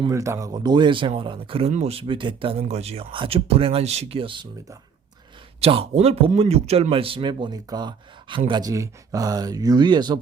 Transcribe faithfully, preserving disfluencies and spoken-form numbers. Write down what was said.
당하고 노예 생활하는 그런 모습이 됐다는 거지요. 아주 불행한 시기였습니다. 자, 오늘 본문 육 절 말씀에 보니까 한 가지 아, 유의해서.